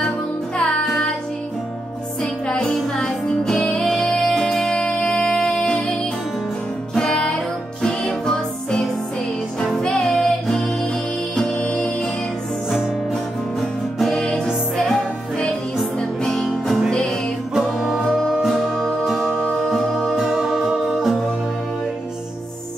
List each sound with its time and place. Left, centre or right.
2.4 s music: centre
7.0 s music: centre
11.6 s music: left
13.9 s music: centre
15.8 s music: centre
18.1 s music: centre
18.5 s music: centre
18.9 s music: centre
19.5 s music: centre
19.9 s music: centre